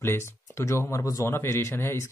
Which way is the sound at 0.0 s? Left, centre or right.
Left.